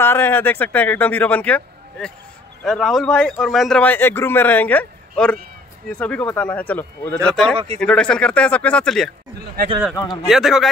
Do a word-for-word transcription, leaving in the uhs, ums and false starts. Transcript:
आ रहे हैं, देख सकते हैं एकदम हीरो बन के। राहुल भाई और महेंद्र भाई एक ग्रुप में रहेंगे और ये सभी को बताना है। चलो उधर जाते हैं, इंट्रोडक्शन करते हैं सबके साथ। चलिए ये देखो।